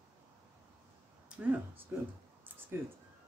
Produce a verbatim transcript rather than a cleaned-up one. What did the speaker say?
Yeah, it's good. It's good.